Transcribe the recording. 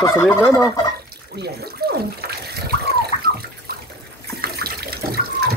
Tá sabendo, não?